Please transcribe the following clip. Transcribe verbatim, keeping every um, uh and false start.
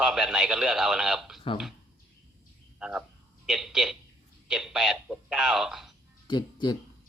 ชอบแบบไหนก็เลือกเอานะครับ ครับ นะครับเจ็ดเจ็ดเจ็ดแปดเจ็ดเก้า เจ็ดเจ็ด